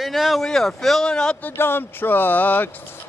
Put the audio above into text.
Now we are filling up the dump trucks.